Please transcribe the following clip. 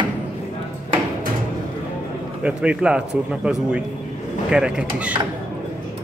Illetve itt látszódnak az új kerekek is.